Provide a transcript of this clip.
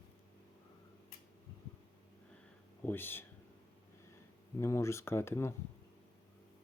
Ось. Не можу сказати, ну.